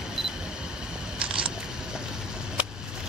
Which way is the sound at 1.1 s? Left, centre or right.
Right.